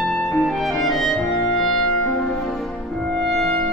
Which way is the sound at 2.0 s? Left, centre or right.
Left.